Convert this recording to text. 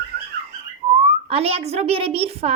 Ale jak zrobię rebirfa,